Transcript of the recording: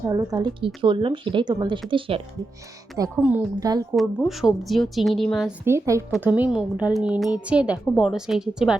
চলো তাহলে কী করলাম সেটাই তোমাদের সাথে শেয়ার করি। দেখো মুগ ডাল করব সবজি ও চিংড়ি মাছ দিয়ে, তাই প্রথমেই মুগ ডাল নিয়ে নিয়েছি। দেখো বড় সাইজের যে।